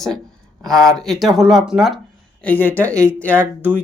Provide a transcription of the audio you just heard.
আর এটা হলো আপনার এই যে এটা এই 1 2।